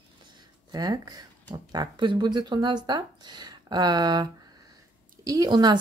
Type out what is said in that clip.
Так, вот так пусть будет у нас, да. И у нас